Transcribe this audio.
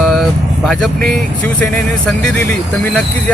भाजपनी शिवसेनेने संधी दिली तर मी नक्कीच.